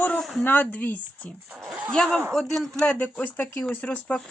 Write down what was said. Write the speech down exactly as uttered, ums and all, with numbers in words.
сорок на двісті. Я вам один пледик ось такий ось розпакую.